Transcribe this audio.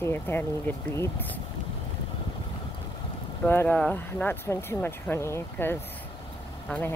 See if they had any good beads. But not spend too much money because I only